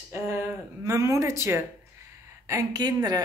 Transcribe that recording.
Mijn moedertje en kinderen.